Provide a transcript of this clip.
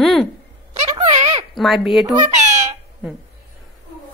My बेटू।